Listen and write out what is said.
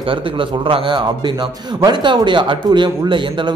கருத்துக்களை சொல்றாங்க அப்படின்னா வனிதாவுடைய அட்டூழியம் உள்ள எந்த அளவுக்கு.